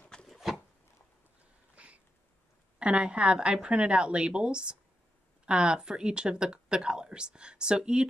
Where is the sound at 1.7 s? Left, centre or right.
Right.